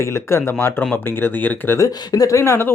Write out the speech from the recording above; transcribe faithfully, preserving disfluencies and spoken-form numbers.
ரயிலுக்கு அந்த மாற்றம் அப்படிங்கிறது இருக்கிறது. இந்த ட்ரெயினானது.